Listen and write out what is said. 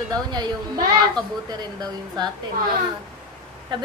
Daw niya yung makakabuti rin daw yung sa atin. Ganun. Sabi